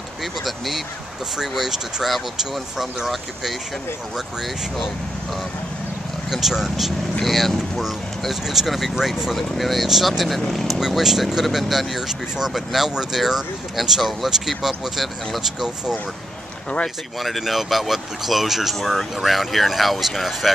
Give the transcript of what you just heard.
People that need the freeways to travel to and from their occupation or recreational concerns, and it's going to be great for the community. It's something that we wish that could have been done years before, but now we're there, and so let's keep up with it and let's go forward. All right. He wanted to know about what the closures were around here and how it was going to affect.